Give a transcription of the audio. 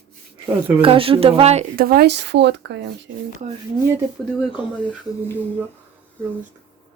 Що ти Кажу, давай, давай сфоткаємося. Він каже, ні, ти подиви, яка в мене шевелюра. Просто.